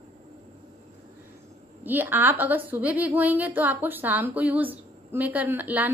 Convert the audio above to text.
ये आप अगर सुबह भिगोएंगे तो आपको शाम को यूज में लाना।